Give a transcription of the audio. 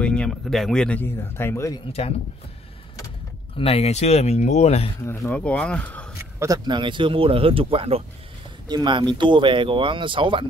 Anh em cứ để nguyên này chứ thay mới thì cũng chán. Này ngày xưa mình mua này nó có thật là ngày xưa mua là hơn chục vạn rồi, nhưng mà mình tua về có 6,3 vạn.